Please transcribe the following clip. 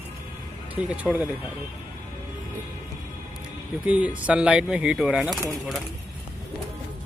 ठीक है, छोड़ कर दिखा रहा हूँ क्योंकि सनलाइट में हीट हो रहा है ना फ़ोन थोड़ा।